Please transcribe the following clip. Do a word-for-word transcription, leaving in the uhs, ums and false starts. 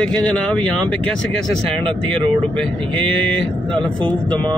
देखिए जनाब, यहाँ पे कैसे कैसे सैंड आती है रोड पे। ये अलफूफ दमा।